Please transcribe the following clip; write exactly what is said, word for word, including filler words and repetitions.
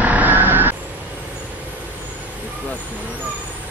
It's flush, man. What up?